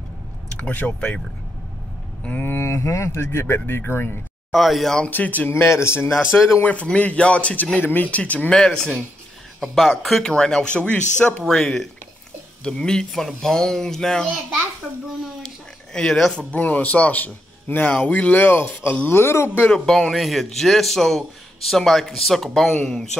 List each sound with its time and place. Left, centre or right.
0.6 s a man's voice: left
2.4 s speech: left
3.5 s speech: left
4.5 s speech: centre
5.1 s a man's voice: left
5.5 s speech: left
6.3 s a man's voice: left; by 14.2 s centre
15.4 s speech: centre
16.5 s a man's voice: left
17.9 s a man's voice: left
19.7 s speech: centre